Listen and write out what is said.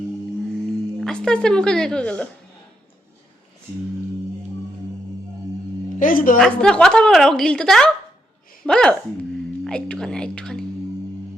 আস্তে আস্তে মুখে দেখে গেল। হয়েছে তো। আস্তে কথা বলো না, ও গিলতে দাও। বলো একটুখানি একটুখানি।